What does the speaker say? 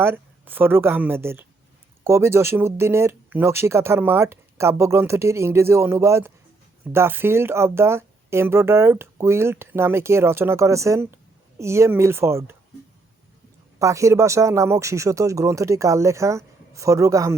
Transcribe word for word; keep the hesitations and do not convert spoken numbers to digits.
ফররুখ আহমেদের। কবি জসীমউদ্দীনের নকশিকাঁথার মাঠ কাব্যগ্রন্থটির ইংরেজি অনুবাদ The Field of the Embroidered Quilt নামে কে রচনা করেছেন? E M Milford. পাখির বাসা নামক শিশুতোষ গ্রন্থটি কার লেখা? ফররুখ আহমেদ।